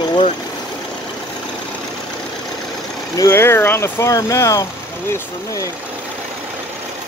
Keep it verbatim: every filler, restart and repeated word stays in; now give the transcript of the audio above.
Work. New air on the farm now, at least for me.